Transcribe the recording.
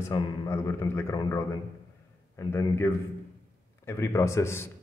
Some algorithms like round robin, and then give every process